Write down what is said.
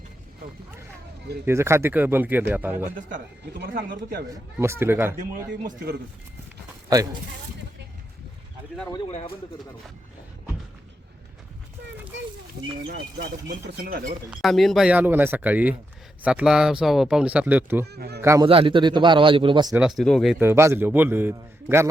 ह्याचं खाते बंद केलंय आता आम्ही. बंदच करा, मी तुम्हाला सांगणार होतो त्यावेळेला. मस्तीला का? त्यामुळे ते मस्ती करत होते. आहे. आणि ते दरवाजा उघडा, हा बंद कर दरवाजा. पण ना, आता मन प्रसन्न झालं बरं का. आम्ही आणि बाई आलो का नाही सकाळी 7ला, 6:45ला येतो. कामं झाली तर इथं 12 वाजेपर्यंत बसलेलो असते दोघं इथं बाजलो बोलत घरला.